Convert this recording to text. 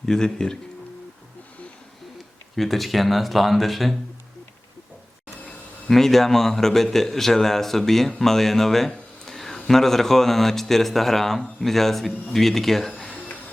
І зефірки. Квіточки у нас, ландиші. Ми йдемо робити желе собі малинове. Воно розраховано на 400 грам. Ми взяли собі дві таких.